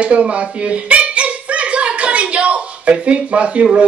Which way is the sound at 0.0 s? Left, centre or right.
Right.